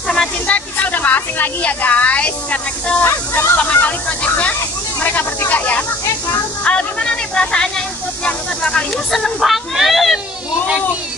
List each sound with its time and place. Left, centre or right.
0.1 s hiss: centre
0.7 s speech: left
3.0 s speech: left
5.0 s snake: left
8.9 s speech: centre